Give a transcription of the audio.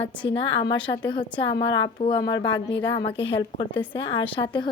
না, আমার সাথে হচ্ছে আমার আপু, আমার ভাগ্নিরা আমাকে হেল্প করতেছে। আর সাথে।